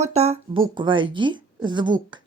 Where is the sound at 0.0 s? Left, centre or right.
Right.